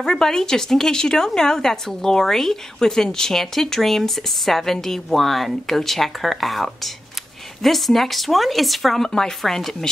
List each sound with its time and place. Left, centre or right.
0.0 s speech: left